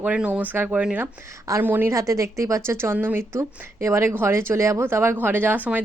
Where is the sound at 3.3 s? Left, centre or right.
Right.